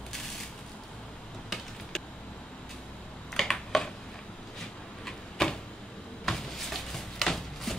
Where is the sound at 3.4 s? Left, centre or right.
Centre.